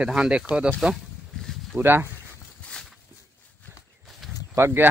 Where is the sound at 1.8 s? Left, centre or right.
Right.